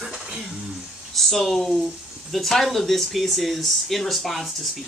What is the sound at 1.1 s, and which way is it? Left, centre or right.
Speech, centre.